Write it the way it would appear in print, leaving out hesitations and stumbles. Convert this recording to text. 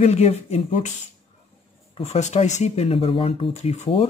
We'll give inputs to first IC pin number 1, 2, 3, 4.